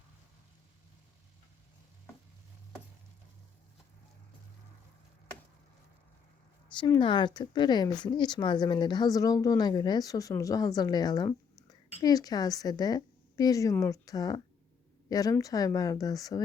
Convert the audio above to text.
Şimdi artık böreğimizin iç malzemeleri hazır olduğuna göre sosumuzu hazırlayalım. Bir kasede bir yumurta, yarım çay bardağı sıvı